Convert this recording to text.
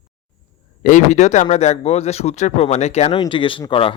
এই ভিডিওতে আমরা দেখব যে সূত্রের প্রমাণে কেন ইন্টিগ্রেশন করা।